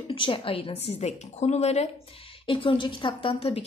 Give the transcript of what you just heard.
Üçe ayırın sizdeki konuları. İlk önce kitaptan tabii.